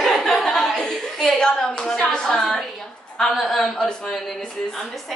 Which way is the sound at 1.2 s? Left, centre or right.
Centre.